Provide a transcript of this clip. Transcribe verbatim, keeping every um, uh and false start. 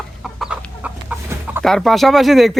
তার পাশাপাশি দেখতে।